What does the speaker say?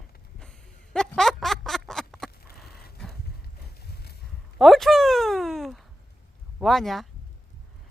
어추! 뭐하냐?